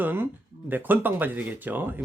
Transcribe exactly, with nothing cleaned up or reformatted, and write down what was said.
네, 건빵 바지 되겠죠.